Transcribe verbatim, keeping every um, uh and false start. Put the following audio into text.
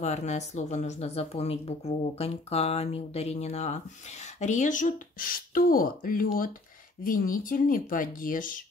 Слово нужно запомнить букву О, коньками, ударение на А. Режут что? Лед. Винительный падеж.